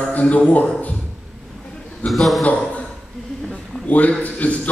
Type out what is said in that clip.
In the world, the DocDoc, which is